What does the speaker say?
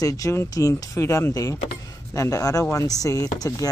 Say Juneteenth Freedom Day. Then the other one say together.